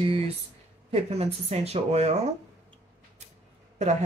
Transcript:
Use peppermint essential oil, but I